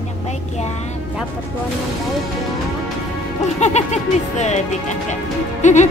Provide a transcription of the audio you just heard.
Yang baik ya. Dapat Tuhan yang baik ya. Sedih kakak.